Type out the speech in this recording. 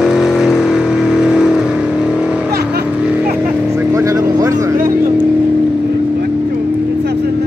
Se coche con fuerza.